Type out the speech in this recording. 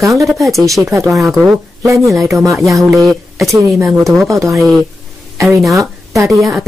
ခေါင်းလက်တစ်ဖက်ကြီးရှေ့ထွက်သွားတာကိုလှမ်းမြင်လိုက်တော့မှရာဟုလည်းအခြေအနေမှန်ကိုသဘောပေါက်သွားတယ်။အဲဒီနောက်တာတရအ